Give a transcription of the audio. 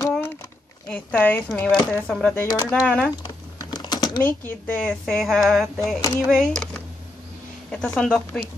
Esta es mi base de sombras de Jordana. Mi kit de cejas de eBay. Estos son dos.